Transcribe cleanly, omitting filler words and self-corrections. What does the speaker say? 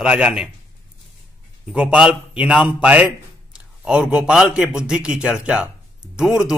राजा ने। गोपाल इनाम पाए और गोपाल के बुद्धि की चर्चा दूर दूर।